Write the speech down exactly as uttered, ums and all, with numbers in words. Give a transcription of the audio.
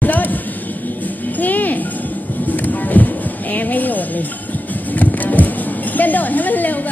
โดด นี่ แอไม่โดดเลย กระโดดให้มันเร็วกว่า